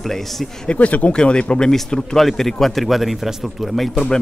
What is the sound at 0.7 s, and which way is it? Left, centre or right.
Speech, left.